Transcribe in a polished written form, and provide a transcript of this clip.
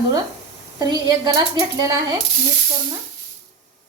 तांदूळ. तर ही एक ग्लास घेतलेला आहे नीट करून.